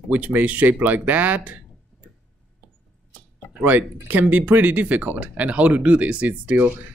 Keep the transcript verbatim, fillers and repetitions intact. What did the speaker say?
which may shape like that, right, can be pretty difficult. And how to do this is still